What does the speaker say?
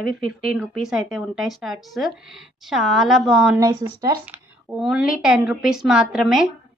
అవి 15 రూపీస్ అయితే ఉంటాయి స్టడ్స్. చాలా బాగున్నాయి sisters, only 10 rupees మాత్రమే.